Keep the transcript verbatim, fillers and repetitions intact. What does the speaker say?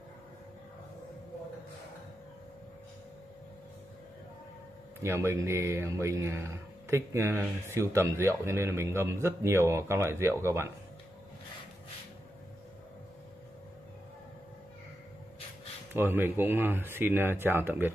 Nhà mình thì mình thích sưu tầm rượu cho nên là mình ngâm rất nhiều các loại rượu các bạn. Rồi mình cũng xin chào tạm biệt.